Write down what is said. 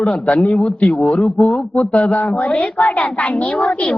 தண்ணி ஊத்தி ஒரு பூ பூத்ததா. ஒரு குடம் தண்ணி ஊத்தி.